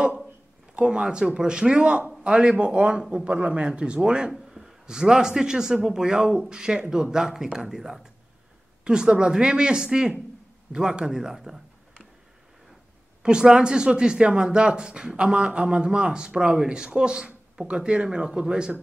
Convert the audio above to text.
Tako malce vprašljivo, ali bo on v parlamentu izvoljen, zlasti, če se bo pojavil še dodatni kandidat. Tu sta bila dve mesti, dva kandidata. Poslanci so tisti amandma spravili skozi, po katerem je lahko 20.